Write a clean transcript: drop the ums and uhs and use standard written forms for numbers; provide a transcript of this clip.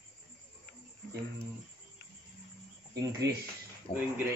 Tim Inggris. Oh, Inggris.